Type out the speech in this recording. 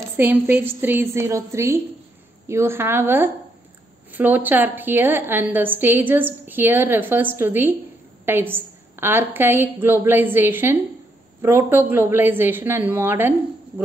Same page 303, you have a flow chart here, and the stages here refers to the types: archaic globalization, proto-globalization and modern